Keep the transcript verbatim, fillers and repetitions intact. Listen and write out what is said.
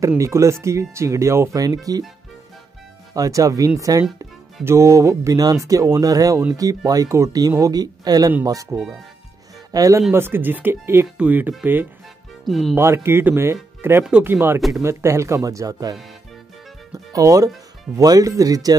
Nicholas की, चिंगडियाओ fan की, अच्छा विंसेंट जो बिनांस के ओनर है उनकी, पाइको टीम होगी, एलन मस्क होगा। एलन मस्क जिसके एक ट्वीट पे मार्केट में, क्रिप्टो की मार्केट में तहलका मच जाता है और वर्ल्ड रिचेस्ट।